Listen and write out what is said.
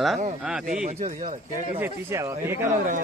తీసే.